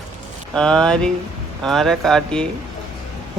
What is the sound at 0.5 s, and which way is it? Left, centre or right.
Speech, centre.